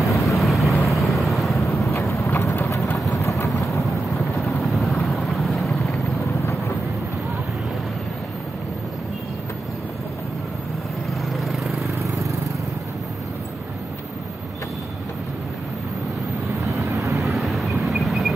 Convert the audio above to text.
(no speech)